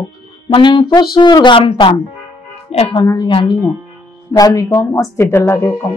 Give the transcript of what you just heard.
মানে আমি প্রচুর ঘামতাম, এখন আমি ঘামি না, ঘামি কম, অস্থিরটা লাগে কম।